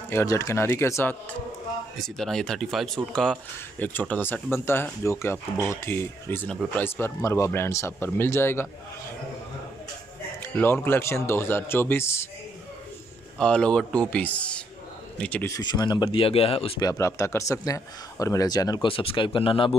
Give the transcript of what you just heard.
Airjet किनारी के साथ। इसी तरह ये 35 सूट का एक छोटा सा सेट बनता है जो कि आपको बहुत ही रीज़नेबल प्राइस पर मरवा ब्रांड सब पर मिल जाएगा। Lawn collection 2024 all over 2 piece. नीचे डिस्क्रिप्शन में नंबर दिया गया है, उस पर आप राब्ता कर सकते हैं और मेरे चैनल को सब्सक्राइब करना ना भूलें।